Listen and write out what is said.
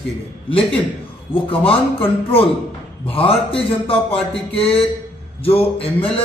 किए गए, लेकिन वो command control Bharatiya Janata party के जो एमएलए।